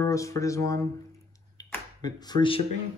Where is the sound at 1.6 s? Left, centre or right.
Centre.